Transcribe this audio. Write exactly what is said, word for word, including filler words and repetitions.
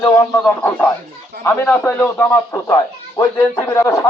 অন্যজন খুঁচায়, আমি না চাইলেও জামাত খুঁচায়, ওই যে এনসিপির।